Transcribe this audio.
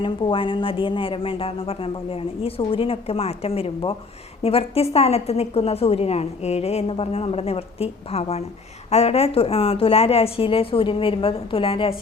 പോകാനൊന്നും അധികം നേരം വേണ്ട എന്ന് പറഞ്ഞ പോലെയാണ്. ഈ സൂര്യനൊക്കെ മാറ്റം വരുമ്പോൾ നിവർത്തി സ്ഥാനത്ത് നിൽക്കുന്ന സൂര്യനാണ്. 7 എന്ന് പറഞ്ഞാൽ നമ്മുടെ നിവർത്തി ഭാവമാണ്. അതോടെ തുലാരാശിയിലെ സൂര്യൻ വരുമ്പോൾ തുലാരാശി.